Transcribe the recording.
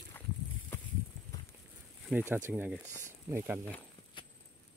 Ini cacingnya guys, ini ikannya.